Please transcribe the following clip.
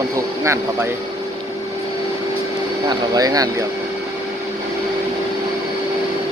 รทุกงานผ้าใบ งานผ้าใบงานเรียบ